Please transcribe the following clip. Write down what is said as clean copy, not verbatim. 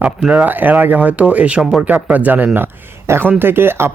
আপনারা এর আগে হয়তো এই সম্পর্কে আপনারা জানেন না। এখন থেকে।